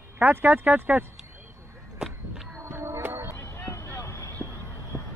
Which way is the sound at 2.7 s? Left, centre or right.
Right.